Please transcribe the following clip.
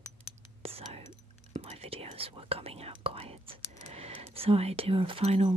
So my videos were coming out quiet. So I do a final.